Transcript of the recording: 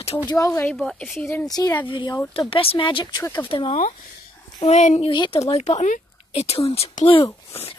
I told you already, but if you didn't see that video, the best magic trick of them all, when you hit the like button, it turns blue.